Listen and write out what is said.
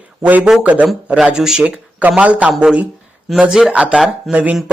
Vaibhav Kadam, Raju Shaikh, Kamal Tamboli, Nazir Atar, Naveen.